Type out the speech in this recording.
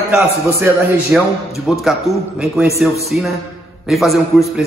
Cá, se você é da região de Botucatu, vem conhecer a oficina, vem fazer um curso.